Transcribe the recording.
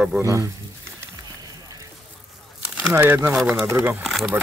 Albo na jedną, albo na drugą. Zobacz.